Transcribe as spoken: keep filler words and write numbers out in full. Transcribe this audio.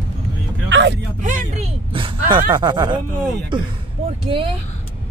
Yo creo que sería otro Henry. Día. ¿Cómo? Otro día, creo. ¿Por qué?